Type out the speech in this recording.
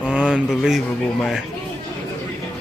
Unbelievable, man.